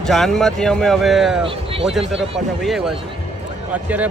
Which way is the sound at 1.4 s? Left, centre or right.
Centre.